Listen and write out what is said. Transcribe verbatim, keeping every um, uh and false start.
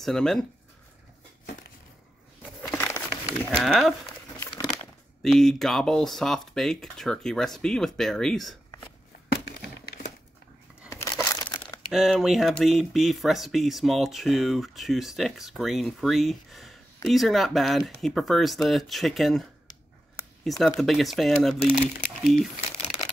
Cinnamon. We have the Gobble Soft Bake Turkey recipe with berries. And we have the beef recipe small chew two sticks, grain free. These are not bad. He prefers the chicken. He's not the biggest fan of the beef.